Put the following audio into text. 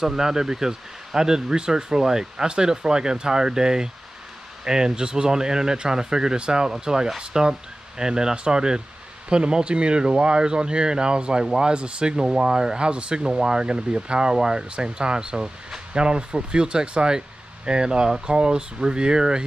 Something out there, because I did research for like, I stayed up for like an entire day and just was on the internet trying to figure this out until I got stumped. And then I started putting the multimeter, the wires on here, and I was like, why is a signal wire, how's a signal wire going to be a power wire at the same time? So got on the FuelTech site, and Carlos Riviera,